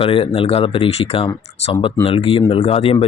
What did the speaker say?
നൽകാതെ പരീക്ഷിക്കാം, സമ്പത്ത് നൽകിയും നൽകാതെയും.